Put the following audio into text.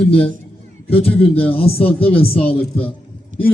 Günde, kötü günde, hastalıkta ve sağlıkta. Bir